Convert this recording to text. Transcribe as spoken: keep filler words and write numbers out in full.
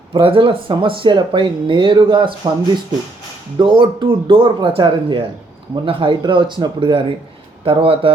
ప్రజల సమస్యలపై నేరుగా స్పందిస్తూ door to door ప్రచారం చేయాలి. మొన్న హైడ్రా వచ్చినప్పుడు కానీ, తర్వాత.